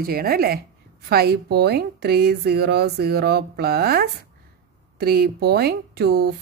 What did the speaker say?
ചെയ്യണം അല്ലേ? 5.300 plus 3.2.